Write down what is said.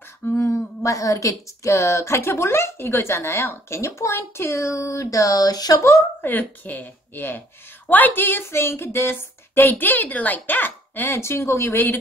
이렇게 가르쳐 볼래? 이거잖아요. Can you point to the shovel? 이렇게. 예. Why do you think they did like that? 예, 주인공이 왜 이렇게